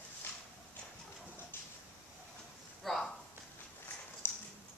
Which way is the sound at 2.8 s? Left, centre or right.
Centre.